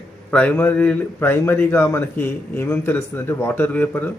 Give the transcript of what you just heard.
ప్రైమరీగా మనకి ఏమేమి తెలుస్తుంది అంటే వాటర్ వేపర్.